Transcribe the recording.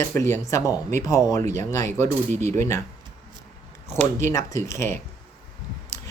อดไปเลี้ยงสมองไม่พอหรือยังไงก็ดูดีๆด้วยนะ คนที่นับถือแขก